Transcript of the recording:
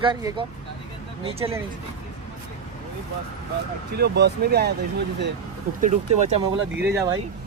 कर, ये को नीचे ले, नीचे। एक्चुअली वो बस में भी आया था, इस वजह से ठुकते ठुकते बचा। मैं बोला, धीरे जा भाई।